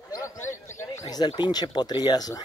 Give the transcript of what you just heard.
Ahí está el pinche potrillazo.